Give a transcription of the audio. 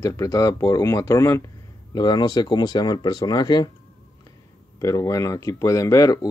Interpretada por Uma Thurman. La verdad no sé cómo se llama el personaje, pero bueno, aquí pueden ver.